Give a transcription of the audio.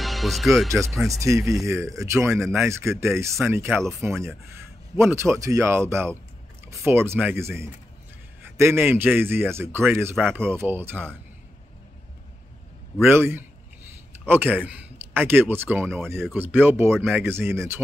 What's good? Just Prince TV here, enjoying a nice good day, sunny California. Want to talk to y'all about Forbes magazine. They named Jay-Z as the greatest rapper of all time. Really? Okay, I get what's going on here because Billboard magazine in